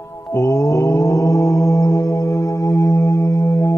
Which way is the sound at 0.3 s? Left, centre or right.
Left.